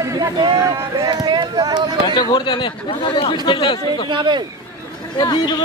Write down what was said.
अच्छा घूर जाने। स्पीड जाओ, स्पीड।